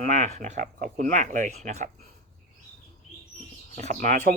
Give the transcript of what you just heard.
มานะครับ ขอบคุณมากเลยนะครับ มาชม